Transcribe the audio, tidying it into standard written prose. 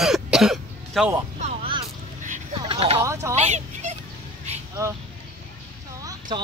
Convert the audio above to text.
Trâu à? Thỏ à? Chó, chó. Ờ. Chó.